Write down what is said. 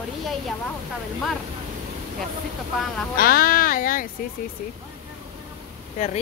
Orilla y abajo estaba el mar. Que así topaban las olas. Ah, ya, sí, sí, sí. Terrible.